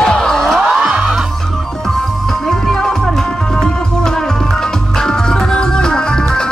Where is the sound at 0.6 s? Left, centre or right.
Centre.